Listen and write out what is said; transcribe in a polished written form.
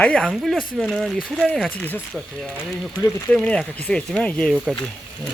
아예 안 굴렸으면은 이게 소장의 가치도 있었을 것 같아요. 이거 굴렸기 때문에 약간 기스가 있지만 이게 여기까지.